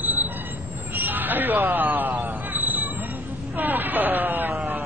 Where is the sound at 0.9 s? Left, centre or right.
Right.